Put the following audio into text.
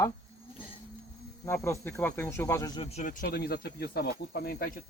Na prosty kołach tutaj muszę uważać, żeby przodem nie zaczepić o samochód. Pamiętajcie,